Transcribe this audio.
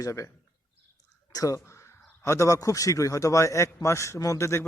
যাবে। তো হয়তোবা খুব শীঘ্রই, হয়তোবা এক মাসের মধ্যে দেখবেন।